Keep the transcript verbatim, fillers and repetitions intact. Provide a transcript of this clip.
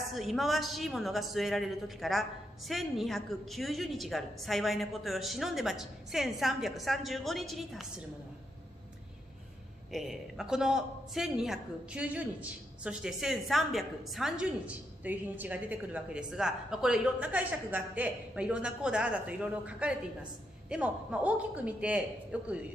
す忌まわしいものが据えられる時からせんにひゃくきゅうじゅうにちがある。幸いなことよ、忍んで待ち、せんさんびゃくさんじゅうごにちに達するものは。えーまあ、このせんにひゃくきゅうじゅうにち、そしてせんさんびゃくさんじゅうにちという日にちが出てくるわけですが、まあ、これいろんな解釈があって、まあ、いろんなこうだああだといろいろ書かれています。でも、まあ、大きく見てよく